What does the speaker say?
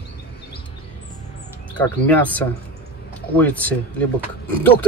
Как мясо курицы, либо доктор.